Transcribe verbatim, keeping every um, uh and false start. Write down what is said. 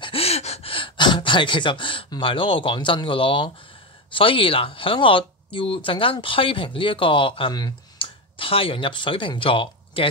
但係其實唔係咯，我講真嘅咯。所以嗱，響我要陣間批評呢一個嗯太陽入水瓶座。